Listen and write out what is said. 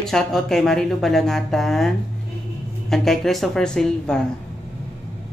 Shout out kay Marilu Balangatan and kay Christopher Silva.